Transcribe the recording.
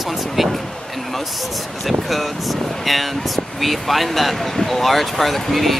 Once a week in most zip codes, and we find that a large part of the community